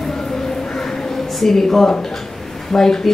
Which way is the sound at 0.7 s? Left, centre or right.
Centre.